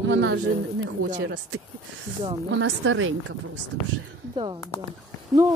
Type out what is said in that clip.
Вона вже не хоче рости. Да, ну, Вона старенька просто вже. Да. Ну,